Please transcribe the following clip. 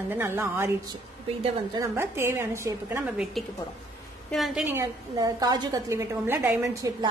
வந்து நல்லா ஆறிடுச்சு. இப்போ இதை வந்துட்டு நம்ம தேவையான ஷேப்புக்கு நம்ம வெட்டிக்க போகிறோம். இது வந்துட்டு நீங்கள் இந்த காஜு கத்லி வெட்டுவோம்ல டைமண்ட் ஷேப்பில்,